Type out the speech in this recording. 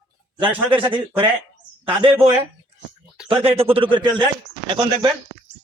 যারা সরকারি চাকরি করে তাদের বউয়ে তরকারিতে কতটুকু করে তেল দেয় এখন দেখবেন।